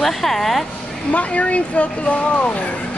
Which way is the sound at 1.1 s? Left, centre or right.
Left.